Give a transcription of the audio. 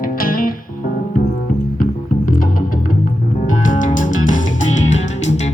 (no speech)